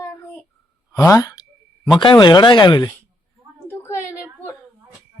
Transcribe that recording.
हा, मग काय होईल? रडाय काय होईल? दुखायले पोट.